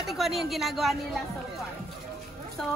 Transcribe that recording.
Kung ano yung ginagawa nila so far. So,